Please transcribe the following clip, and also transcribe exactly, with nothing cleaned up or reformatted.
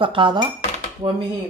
Qaadaa waa muhiim.